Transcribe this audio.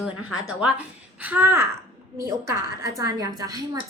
นะคะ แต่ว่าถ้ามีโอกาสอาจารย์อยากจะให้มา